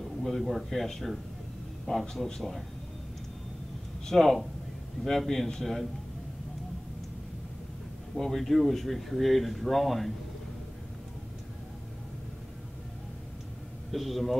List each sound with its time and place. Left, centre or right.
0.2 s speech: centre
4.0 s speech: centre
8.2 s speech: centre
13.9 s speech: centre